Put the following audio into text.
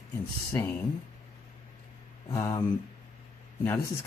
Insane. Now this is